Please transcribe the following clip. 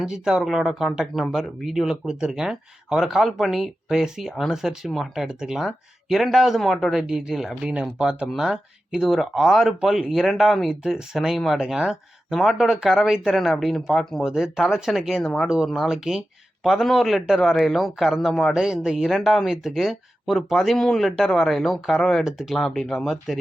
ரஞ்சித் அவர்களோட contact number வீடியோவில் கொடுத்துருக்கேன். அவரை கால் பண்ணி பேசி அனுசரித்து மாட்டை எடுத்துக்கலாம். இரண்டாவது மாட்டோட டீட்டெயில் அப்படின்னு நம்ம பார்த்தோம்னா, இது ஒரு 6 பல் இரண்டாம் ஈத்து சினை மாடுங்க. இந்த மாட்டோட கறவை திறன் அப்படின்னு பார்க்கும்போது தலைச்சனுக்கே இந்த மாடு ஒரு நாளைக்கு 11 லிட்டர் வரையிலும் கறந்த மாடு. இந்த இரண்டாம் ஈத்துக்கு ஒரு 13 லிட்டர் வரையிலும் கறவை எடுத்துக்கலாம் அப்படின்ற மாதிரி தெரியும்.